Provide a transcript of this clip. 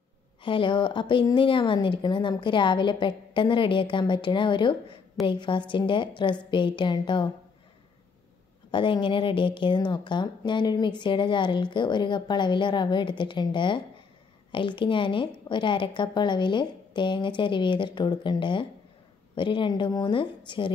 Hello, അപ്പോൾ ഇന്ന് ഞാൻ വന്നിരിക്കുന്നത് നമുക്ക് രാവിലെ പെട്ടെന്ന് റെഡിയാക്കാൻ പറ്റുന്ന ഒരു ബ്രേക്ക്ഫാസ്റ്റിന്റെ റെസിപ്പി ആയിട്ടാണ് കേട്ടോ. അപ്പോൾ അതെങ്ങനെ റെഡിയാക്കിയത് നോക്കാം. ഞാനൊരു മിക്സിയുടെ ജാറിലേക്ക് ഒരു കപ്പ് അളവിൽ റവ എടുത്തിട്ടുണ്ട്. അതിലേക്ക് ഞാൻ ഒരു അരക്കപ്പ് അളവിൽ തേങ്ങ ചിരവിയത് ഇട്ട് കൊടുക്കുന്നുണ്ട്. ഒരു 2-3 ചെറിയ